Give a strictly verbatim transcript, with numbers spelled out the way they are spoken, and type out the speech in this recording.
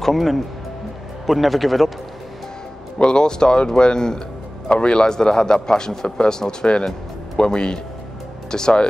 Coming and would never give it up. Well, it all started when I realised that I had that passion for personal training. When we decided